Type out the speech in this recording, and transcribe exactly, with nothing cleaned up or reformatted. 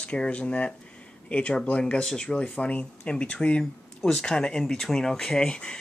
Scares in that. H R Bloodengutz just really funny. In Between was kind of in between okay.